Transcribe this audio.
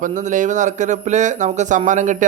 അപ്പം ഇന്ന് ലൈവ് നറുക്കെടുപ്പിൽ നമുക്ക് സമ്മാനം കിട്ടിയ.